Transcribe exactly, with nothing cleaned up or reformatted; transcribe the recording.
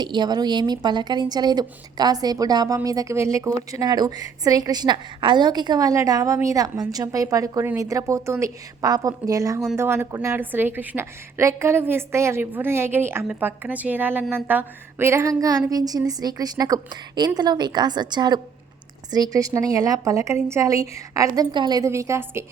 ఎవరు ఏమీ పలకరించలేదు. కాసేపు డాబా మీదకి వెళ్ళి కూర్చున్నాడు శ్రీకృష్ణ. అలౌకిక వాళ్ళ డాబా మీద మంచంపై పడుకొని నిద్రపోతుంది. పాపం ఎలా ఉందో అనుకున్నాడు శ్రీకృష్ణ. రెక్కలు వేస్తే రివ్వున ఎగిరి ఆమె పక్కన చేరాలన్నంత విరహంగా అనిపించింది శ్రీకృష్ణకు. ఇంతలో వికాస్ వచ్చాడు. శ్రీకృష్ణని ఎలా పలకరించాలి అర్థం కాలేదు వికాస్కి.